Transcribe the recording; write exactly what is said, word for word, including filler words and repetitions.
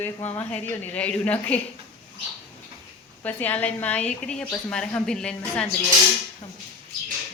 એક મામા હેર્યો ને રાયડું નાખે. પછી આ લાઈનમાં આ એક રહી, પછી મારે હંભીન લાઈનમાં સાંદરી આવી.